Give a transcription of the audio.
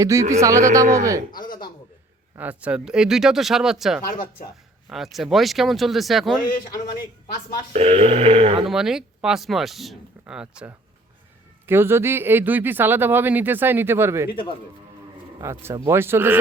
এই দুই পিস আলাদা দাম হবে? আলাদা দাম হবে। আচ্ছা, এই দুইটাও তো ষাঁড় বাচ্চা? ষাঁড় বাচ্চা। আচ্ছা, বয়স কেমন চলতেছে এখন? বয়স আনুমানিক 5 মাস। আনুমানিক 5 মাস। আচ্ছা, কেউ যদি এই দুই পিস আলাদাভাবে নিতে চায় নিতে পারবে? নিতে পারবে। আচ্ছা, বয়স চলতেছে।